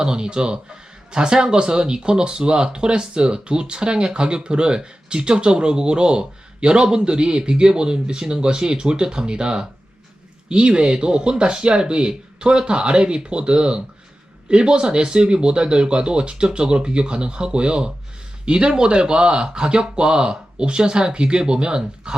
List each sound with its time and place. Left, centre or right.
0.0 s speech: right